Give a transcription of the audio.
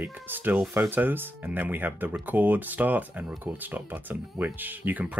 Still photos, and then we have the record start and record stop button, which you can press.